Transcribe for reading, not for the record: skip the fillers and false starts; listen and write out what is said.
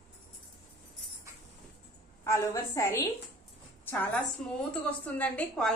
All over sari చాలా smooth గా వస్తుందండి.